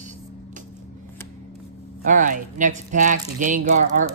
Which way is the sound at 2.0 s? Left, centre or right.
Right.